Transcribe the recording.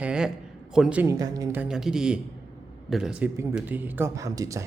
ท้ คนที่จะมีการเงินการงานที่ดี The Sleeping Beauty ก็ทำจิตใจ